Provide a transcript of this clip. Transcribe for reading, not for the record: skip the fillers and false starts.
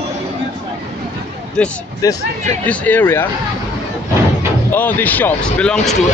This area, all these shops belongs to